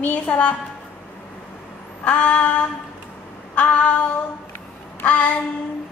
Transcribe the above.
มีสระ อา เอา อัน